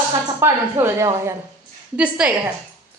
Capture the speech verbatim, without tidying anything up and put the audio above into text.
कचा पाडून ठेवलं देवा ह्याला. दिसतंय का ह्याला?